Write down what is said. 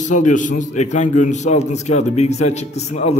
Alıyorsunuz. Ekran görüntüsü aldığınız kağıdı bilgisayar çıktısını alın.